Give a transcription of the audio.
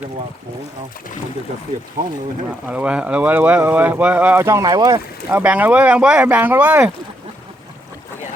จังหวะโค้งเอามันจะเสียบช่องเลย เอาละเว้ยเอาละเว้ยเอาละเว้ยเอาเว้ยเอาเว้ยเอาช่องไหนเว้ยเอาแบ่งกันเว้ยแบ่งเว้ยแบ่งกันเว้ย